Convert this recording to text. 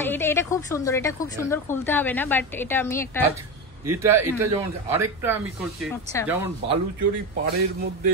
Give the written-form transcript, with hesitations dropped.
এটা খুব সুন্দর, এটা খুব সুন্দর, খুলতে হবে না, বাট এটা আমি একটা এটা যেমন আরেকটা আমি করছি, যেমন বালুচরি পাড়ের মধ্যে।